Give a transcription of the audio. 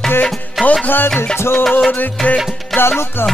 के, हो घर छोड़ के जालू कहाँ।